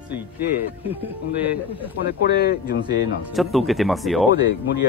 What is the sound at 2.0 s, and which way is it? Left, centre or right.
Speech, left.